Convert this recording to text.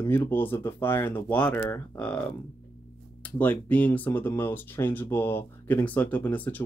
Mutables of the fire and the water, like being some of the most changeable, getting sucked up in a situation.